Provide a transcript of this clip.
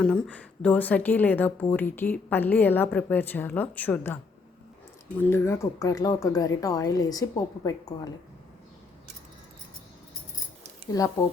మనం దోశకి లేదా పూరికి పల్లి ఎలా ప్రిపేర్ చేయాలో చూద్దాం. ముందుగా కుక్కర్లో ఒక గరిట ఆయిల్ వేసి పోపు పెట్టుకోవాలి. ఇలా పోపు.